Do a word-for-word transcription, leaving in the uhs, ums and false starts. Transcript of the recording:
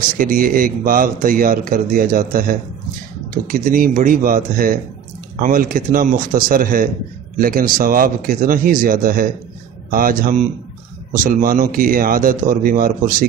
के लिए एक बाग़ तैयार कर दिया जाता है। तो कितनी बड़ी बात है, अमल कितना मुख्तसर है लेकिन सवाब कितना ही ज़्यादा है। आज हम मुसलमानों की इयादत और बीमार पुरसी।